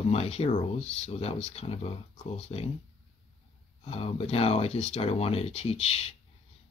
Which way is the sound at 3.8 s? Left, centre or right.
Left.